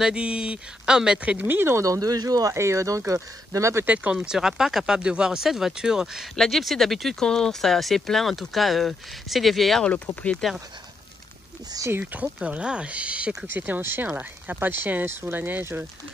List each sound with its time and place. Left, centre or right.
0.0 s speech: centre
1.4 s speech: right
1.7 s speech: right
2.5 s speech: right
3.8 s speech: right
6.3 s speech: centre
9.8 s speech: left
12.0 s speech: right
13.5 s speech: right